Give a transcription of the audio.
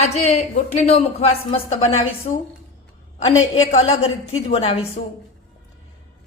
આજે ગોટલીનો મુખવાસ મસ્ત બનાવીશું અને એક અલગ રીતથી જ બનાવીશું.